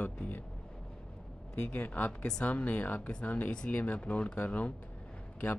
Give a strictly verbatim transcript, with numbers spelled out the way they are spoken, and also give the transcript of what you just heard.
होती है, ठीक है। आपके सामने आपके सामने इसलिए मैं अपलोड कर रहा हूँ कि आप।